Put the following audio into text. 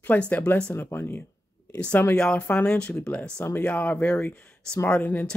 Place that blessing upon you. Some of y'all are financially blessed. Some of y'all are very smart and intelligent.